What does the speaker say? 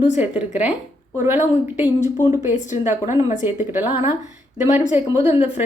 சேர்த்துருக்கிறேன். ஒருவேளை உங்ககிட்ட இஞ்சி பூண்டு பேஸ்ட் இருந்தால் கூட நம்ம சேர்த்துக்கிடலாம். ஆனால் இந்த மாதிரி சேர்க்கும்போது அந்த